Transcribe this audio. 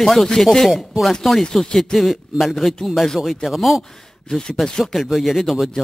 Les sociétés, pour l'instant, les sociétés, malgré tout, majoritairement, je ne suis pas sûr qu'elles veuillent aller dans votre direction.